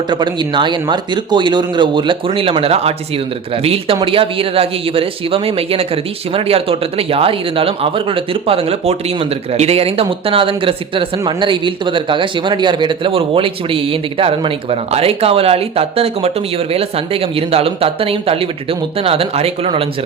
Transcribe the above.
போற்றப்படும் இந்நாயன்மார் திருக்கோயிலூருங்கிற ஊர்ல குறுநில மன்னரா ஆட்சி செய்து வந்திருக்கிறார். வீழ்த்த முடியா வீரராகிய இவர் சிவமே மெய்யென கருதி சிவனடியார் தோற்றத்துல யார் இருந்தாலும் அவர்களோட திருப்பாதங்களை போற்றியும் வந்திருக்கிறார். இதை அறிந்த முத்தநாதன்கிற சிற்றரசன் மன்னரை வீழ்த்துவதற்காக சிவனடியார் வேடத்துல ஒரு ஓலைச்சுவடியை ஏந்திக்கிட்டு அரண்மனைக்கு வரான். அரைக்காவலாளி தத்தனுக்கு மட்டும் இவர் வேலை சந்தேகம் இருந்தாலும் தத்தனையும் தள்ளி விட்டுட்டு முத்தநாதன் அறைக்குள்ள நுழைஞ்சிருக்கான்.